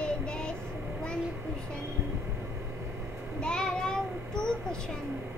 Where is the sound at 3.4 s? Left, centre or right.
Centre.